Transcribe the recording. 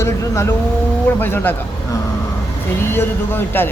ഇട്ട് നല്ലോണം പൈസ ഉണ്ടാക്കാം. ചെറിയൊരു തുക ഇട്ടാൽ.